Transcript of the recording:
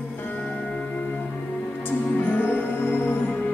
To know.